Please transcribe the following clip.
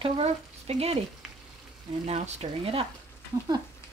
Leftover spaghetti. And now stirring it up.